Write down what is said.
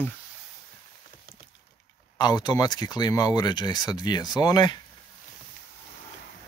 Automatski klima uređaj sa dvije zone.